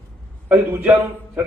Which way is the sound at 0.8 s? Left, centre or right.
Right.